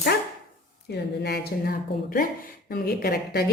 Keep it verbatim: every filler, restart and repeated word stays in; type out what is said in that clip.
ಇಲ್ಲೊಂದು ನ್ಯಾಚನ್ನು ಹಾಕ್ಕೊಂಬಿಟ್ರೆ ನಮಗೆ ಕರೆಕ್ಟಾಗಿ.